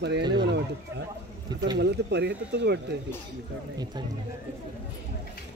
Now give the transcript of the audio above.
पर्याय नाही मला वाटत. आता मला ते पर्याय तोच वाटतोय. इथं.